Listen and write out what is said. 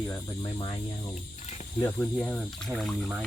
เป็นไม้ๆเงี้ยครับผมเลือกพื้นที่ให้มันมีไม้